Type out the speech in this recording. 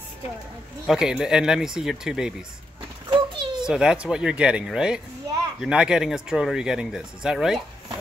Okay, and let me see your two babies. Cookie. So that's what you're getting, right? Yeah. You're not getting a stroller, you're getting this. Is that right? Yeah.